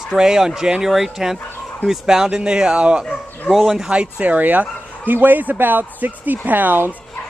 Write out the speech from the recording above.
Stray on January 10th. He was found in the Rowland Heights area. He weighs about 60 pounds.